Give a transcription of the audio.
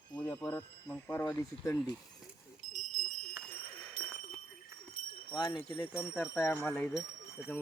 उद्या परत मग परवा दिवशी थंडी. पाण्याची लय कमतरता आहे आम्हाला इथं, त्याच्यामुळे.